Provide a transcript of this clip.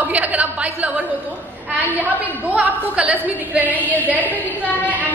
अगर आप bike lover हो तो। एंड यहाँ पे दो आपको कलर्स में दिख रहे हैं, ये रेड में दिख रहा है।